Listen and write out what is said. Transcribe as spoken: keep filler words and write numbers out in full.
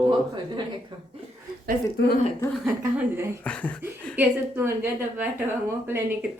પછી તું તું કામ જાય કે તું ગદા પાટવા મોકલે નહીં કે.